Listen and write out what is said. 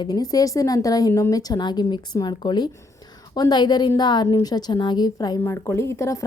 ಇದ್ದೀನಿ. ಸೇರಿಸಿದ ನಂತರ ಇನ್ನೊಮ್ಮೆ ಚೆನ್ನಾಗಿ ಮಿಕ್ಸ್ ಮಾಡ್ಕೊಳ್ಳಿ. ಒಂದು 5ರಿಂದ 6 ನಿಮಿಷ ಚೆನ್ನಾಗಿ ಫ್ರೈ ಮಾಡ್ಕೊಳ್ಳಿ. ಈ ಥರ.